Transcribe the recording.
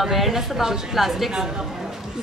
Awareness about plastics.